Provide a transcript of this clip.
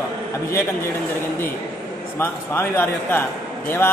అభిషేకం చేయడం జరిగింది. స్వామివారి యొక్క దేవా.